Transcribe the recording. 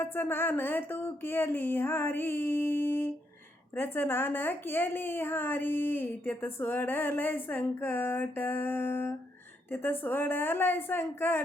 रचनान तू केली हारी, रचनान केली हारी, तेथ सोडलय संकट, तेथ सोडलय संकट.